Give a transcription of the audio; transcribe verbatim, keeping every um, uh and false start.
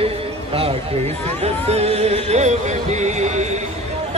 ताकि इस नस्ल में भी।